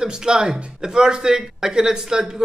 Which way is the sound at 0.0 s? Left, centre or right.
Centre.